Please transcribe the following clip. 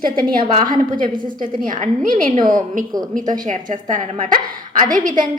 ఆ వాహన పూజ విశిష్టతని అన్నీ నేను మీతో షేర్ చేస్తానన్నమాట. అదేవిధంగా.